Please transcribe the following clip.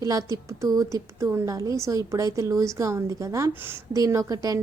ఇలా తిప్పుతూ తిప్పుతూ ఉండాలి. సో ఇప్పుడైతే లూజ్గా ఉంది కదా, దీన్ని ఒక 10